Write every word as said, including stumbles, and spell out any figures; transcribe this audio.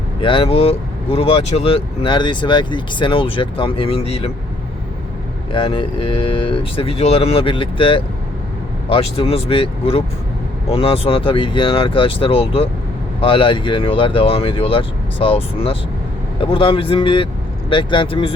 Yani bu grubu açalı neredeyse belki de iki sene olacak. Tam emin değilim. Yani e, işte videolarımla birlikte açtığımız bir grup. Ondan sonra tabii ilgilenen arkadaşlar oldu. Hala ilgileniyorlar, devam ediyorlar. Sağ olsunlar. E buradan bizim bir beklentimiz